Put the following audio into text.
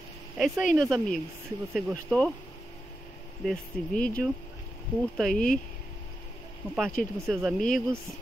É isso aí, meus amigos. Se você gostou desse vídeo, curta aí, compartilhe com seus amigos.